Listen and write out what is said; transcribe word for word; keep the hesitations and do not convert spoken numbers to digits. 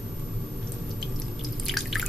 (no speech)